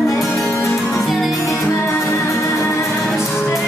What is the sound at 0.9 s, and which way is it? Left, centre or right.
Music, centre.